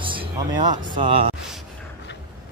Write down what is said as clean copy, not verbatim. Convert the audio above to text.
Mamaya sa.